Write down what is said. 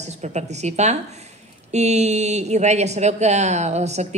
Gràcies per participar. I res, ja sabeu que les activitats